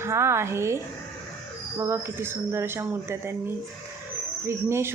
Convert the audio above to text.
हा आहे. बघा किती सुंदर अशा मूर्त्या त्यांनी विघ्नेश.